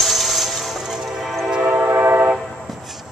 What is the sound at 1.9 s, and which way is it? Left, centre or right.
Train, right.